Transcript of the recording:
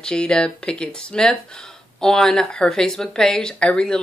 Jada Pinkett Smith on her Facebook page. I really